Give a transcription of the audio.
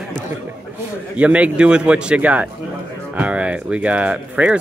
You make do with what you got. All right, we got Prayers.